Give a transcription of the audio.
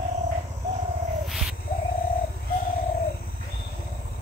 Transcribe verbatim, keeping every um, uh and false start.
(no speech)